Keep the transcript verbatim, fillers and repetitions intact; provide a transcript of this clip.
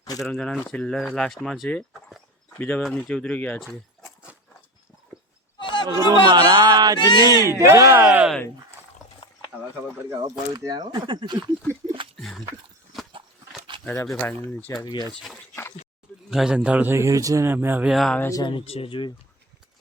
બે ત્રણ જણા છેલ્લે લાસ્ટમાં છે, બીજા બધા નીચે ઉતરી ગયા છે. ગુરુ મહારાજની જય. હવે ખબર પડી કે હવે પડ્યું ત્યાં. આજે આપણે ફાઇનલ નીચે આવી ગયા છે. ગાઈસ, અંધારું થઈ ગયું છે ને અમે હવે આવ્યા છે નીચે જોયું.